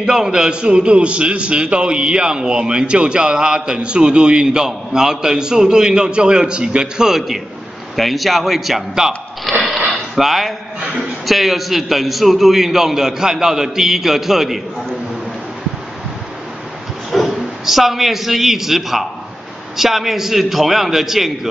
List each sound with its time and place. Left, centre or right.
0.0 s a man's voice: centre
17.3 s a man's voice: centre